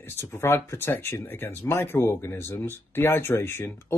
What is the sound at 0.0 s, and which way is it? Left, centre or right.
Speech, left.